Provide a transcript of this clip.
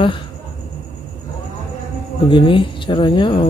Begini caranya.